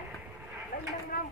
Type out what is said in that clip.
Lấy mnơ̆ng mnơ̆ng.